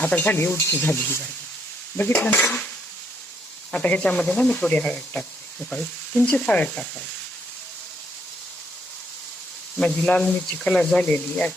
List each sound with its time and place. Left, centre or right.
0.0 s speech: left
2.2 s speech: left
3.7 s speech: left
9.7 s speech: centre